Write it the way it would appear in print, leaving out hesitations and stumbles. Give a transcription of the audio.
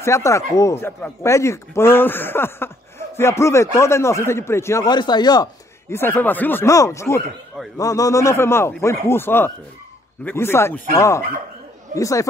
Se atracou. Se atracou. Pé de pano. Se aproveitou da inocência de Pretinho. Agora isso aí, ó. Isso aí foi vacilo? Não, desculpa. Não, não, não, não foi mal. Foi impulso, ó. Isso aí, ó. Isso aí foi.